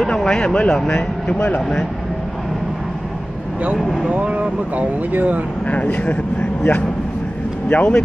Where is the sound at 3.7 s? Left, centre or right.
Centre.